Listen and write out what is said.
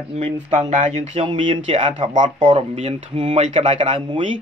Admin ស្តង់ដារយើងខ្ញុំមានជាអត្ថបទព័ត៌មានថ្មីក្តៅៗមួយ។